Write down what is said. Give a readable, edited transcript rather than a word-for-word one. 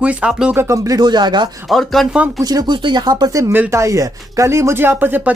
Quiz आप लोगों का कंप्लीट हो जाएगा और कंफर्म कुछ ना कुछ तो यहाँ पर से मिलता ही है। कल ही मुझे यहाँ पर से।